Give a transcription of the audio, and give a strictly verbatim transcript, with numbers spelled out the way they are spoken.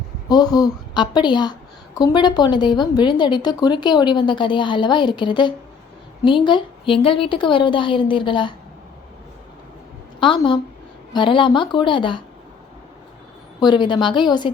ஓஹோ, அப்படியா? கும்பிட போன தெய்வம் விழுந்தடித்து குறுக்கே ஓடி வந்த கதையாக அல்லவா இருக்கிறது? நீங்கள் எங்கள் வீட்டுக்கு வருவதாக இருந்தீர்களா? ஆமாம். வரலாமா கூடாதா? ஒரு விதமாக யோசி.